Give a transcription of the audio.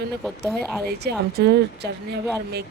জন্য করতে হয়। আর এই যে আমচুরের চাটনি হবে, আর মেয়ে।